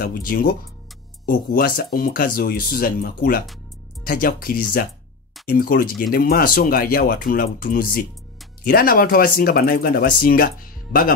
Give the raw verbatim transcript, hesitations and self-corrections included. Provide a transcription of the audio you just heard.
Bugingo okuwasa omukazi oyo Susan Makula. Tajja kukkiriza emikolo gigende mu maaso ng'ali awo atunula butunuzi. Era n'abantu abasinga, Bannayuganda basinga bagamba.